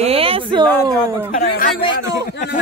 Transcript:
Eso.